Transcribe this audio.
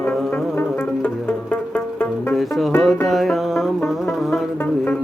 লাগিয়া, কান্দে সদায় আমার দুই।